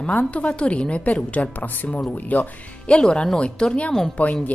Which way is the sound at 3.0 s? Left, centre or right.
Left.